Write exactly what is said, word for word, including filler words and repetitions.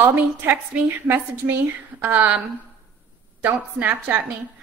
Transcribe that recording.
Call me, text me, message me. Um, don't Snapchat me.